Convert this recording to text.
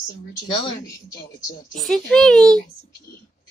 Killer. So pretty.